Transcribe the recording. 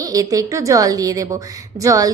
এতে একটু জল দিয়ে দেব। জল।